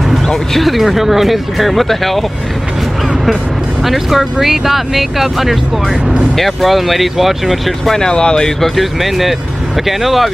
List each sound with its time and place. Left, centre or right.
0.6 s speech: centre
3.8 s speech: centre
7.9 s speech: centre
8.5 s speech: centre